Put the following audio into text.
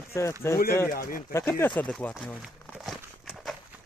Муляві, а він такий. Та капець адекватний одяг.